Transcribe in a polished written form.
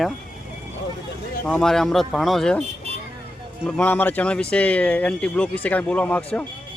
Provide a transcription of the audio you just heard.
અમારે અમૃત ભાણો છે. અમૃત ભાણા, અમારા ચેનલ વિશે, એનટી બ્લોક વિશે કાંઈ બોલવા માગશો?